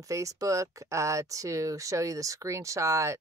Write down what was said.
Facebook to show you the screenshot.